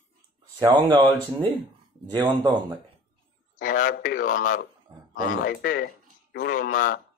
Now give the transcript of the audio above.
శవం కావాల్సింది జీవంతో ఉంది, హ్యాపీగా ఉన్నారు. అయితే ఇప్పుడు మా